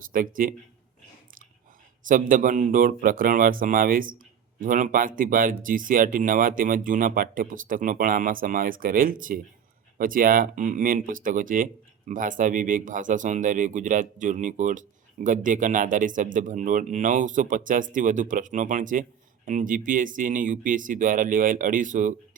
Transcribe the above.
પુસ્તક છે. શબ્દ ભંડોળ પ્રકરણવાર સમાવેશ, ધોરણ 5થી 12 જીસીઈઆરટી નવા તેમજ જૂના પાઠ્યપુસ્તકનો પણ આમાં સમાવેશ કરેલ છે. પછી આ મેઇન પુસ્તકો છે: ભાષા વિવેક, ભાષા સૌંદર્ય, ગુજરાત જોડણી કોર્સ, ગદ્યકારના આધારિત શબ્દ ભંડોળ, 950થી વધુ પ્રશ્નો પણ છે અને જીપીએસસી અને યુપીએસસી દ્વારા લેવાયેલ 250થી.